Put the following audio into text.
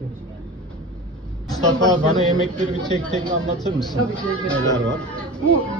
Mustafa abi, bana yemekleri bir tek tek anlatır mısın? Tabii ki. Neler var? Bu.